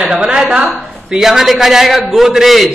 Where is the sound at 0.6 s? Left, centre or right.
Centre.